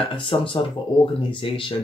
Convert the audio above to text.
Some sort of organization.